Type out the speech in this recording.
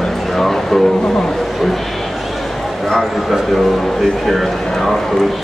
I also wish the athletes that they will take care. And I also wish.